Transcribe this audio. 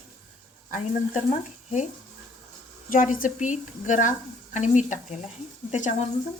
आणि नंतर मग हे ज्वारीचं पीठ, गरा आणि मीठ टाकलेलं आहे. त्याच्यामधून.